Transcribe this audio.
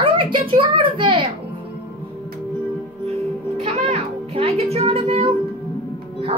How do I get you out of there? Come out. Can I get you out of there? How